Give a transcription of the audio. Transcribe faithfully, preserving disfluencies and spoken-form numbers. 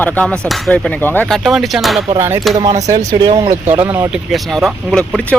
மறக்காமல் சப்ஸ்கிரைப் பண்ணிக்கோங்க. கட்டவண்டி சேனலில் போடுற அனைத்து விதமான சேல்ஸ் வீடியோ உங்களுக்கு தொடர்ந்து நோட்டிஃபிகேஷன் வரும். உங்களுக்கு பிடிச்ச.